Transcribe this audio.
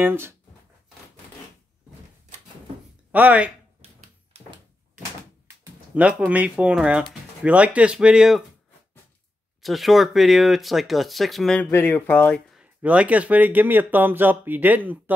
Alright. Enough of me fooling around. If you like this video, it's a short video. It's like a 6-minute video probably. If you like this video, give me a thumbs up. If you didn't,